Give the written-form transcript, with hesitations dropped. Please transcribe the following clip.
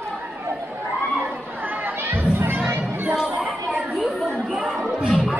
Don't act like you forgot.